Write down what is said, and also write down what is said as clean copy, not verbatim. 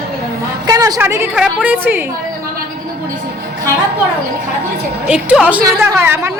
কেন শাড়ি কি খারাপ পরেছি? খারাপ পড়াও, আমি খারাপ বলেছি? একটু অসুবিধা হয় আমার।